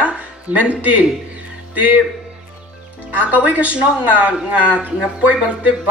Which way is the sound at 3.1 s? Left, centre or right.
Right.